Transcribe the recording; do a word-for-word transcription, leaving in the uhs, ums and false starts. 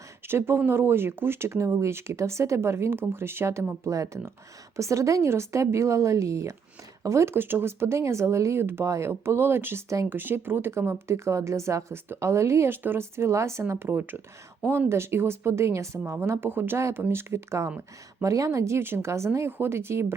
Що й повно рожі, кущик невеличкий, та все те барвінком хрещатим оплетено. Посередині росте біла лалія. Видко, що господиня за лалію дбає, обполола чистенько, ще й прутиками обтикала для захисту, а лалія ж то розцвілася напрочуд. Онде ж і господиня сама, вона походжає поміж квітками. Мар'яна дівчинка, а за нею ходить її брат.